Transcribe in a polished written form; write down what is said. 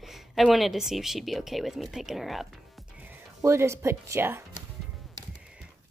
I wanted to see if she'd be okay with me picking her up. We'll just put ya.